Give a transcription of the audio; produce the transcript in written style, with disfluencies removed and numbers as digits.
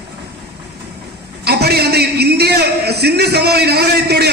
அப்படி அந்த இந்திய சிந்து சமவெளி நாகரிகத்துடைய.